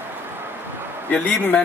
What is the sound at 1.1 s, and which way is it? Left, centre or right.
Speech, left.